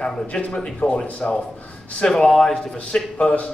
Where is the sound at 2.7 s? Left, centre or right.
Left.